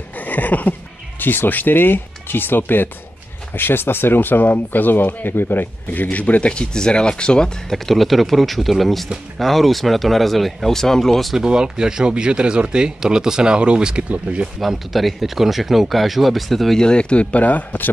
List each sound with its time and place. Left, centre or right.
0.2 s a sound: left
1.2 s speech: left
6.1 s speech: left; by 11.3 s centre
11.3 s speech: centre
14.6 s speech: centre
16.8 s speech: centre; by 17.9 s left